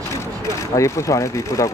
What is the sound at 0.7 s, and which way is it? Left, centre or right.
Speech, left.